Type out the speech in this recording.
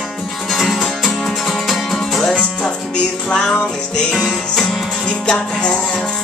Well, it's tough to be a clown these days. You've got to have.